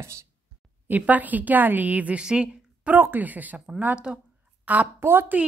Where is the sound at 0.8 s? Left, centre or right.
Right.